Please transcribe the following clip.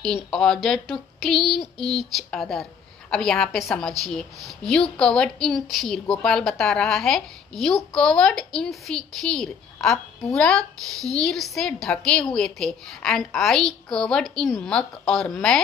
In order to clean each other. अब यहाँ पे समझिए, you covered in kheer, Gopal बता रहा है, you covered in खीर, आप पूरा खीर से ढके हुए थे। And I covered in muck, और मैं